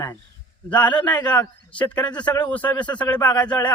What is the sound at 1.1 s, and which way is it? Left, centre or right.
Speech, centre.